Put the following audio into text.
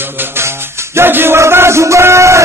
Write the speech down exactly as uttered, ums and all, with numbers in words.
Jaji wa kasugbe.